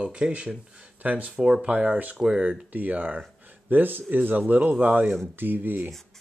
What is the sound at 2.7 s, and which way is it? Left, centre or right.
Speech, right.